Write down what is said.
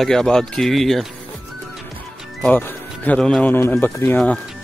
के आबाद की हुई है और घरों में उन्होंने बकरियां।